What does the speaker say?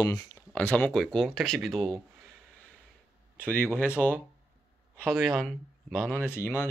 안 사 먹고 있고 택시비도 줄이고 해서 하루에 한 10,000원에서 2만 원.